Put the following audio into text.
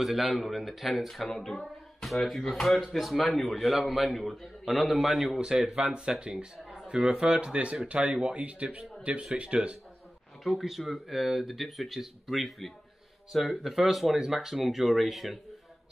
The landlord and the tenants cannot do. Now if you refer to this manual, you'll have a manual, and on the manual it will say advanced settings. If you refer to this, it will tell you what each dip switch does. I'll talk you through the dip switches briefly. So the first one is maximum duration.